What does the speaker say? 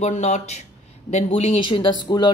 Or not, then bullying issue in the school or